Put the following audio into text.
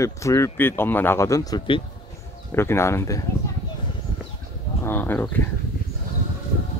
불빛 엄마 나거든. 불빛 이렇게 나는데, 이렇게.